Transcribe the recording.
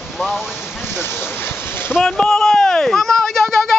Molly Henderson. Come on, Molly! Come on, Molly, go, go, go!